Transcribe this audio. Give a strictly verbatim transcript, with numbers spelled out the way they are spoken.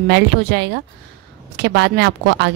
Melt हो जाएगा। उसके बाद मैं आपको आगे।